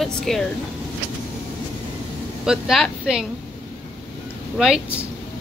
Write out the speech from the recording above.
Bit scared. But that thing right